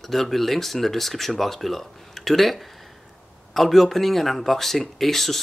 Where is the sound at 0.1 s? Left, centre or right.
Centre.